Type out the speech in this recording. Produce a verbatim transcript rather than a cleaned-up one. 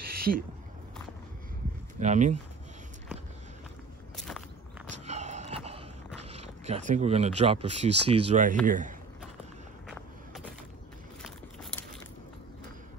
Shit. You know what I mean? Okay, I think we're gonna drop a few seeds right here.